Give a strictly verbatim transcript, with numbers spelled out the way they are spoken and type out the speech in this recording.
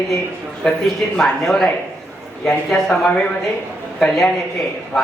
जे प्रतिष्ठित मान्यवर आहेत, यांच्या समवेमध्ये कल्याण येथे.